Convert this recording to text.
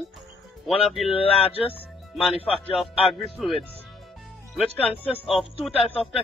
One of the largest manufacturers of agri-fluids, which consists of two types of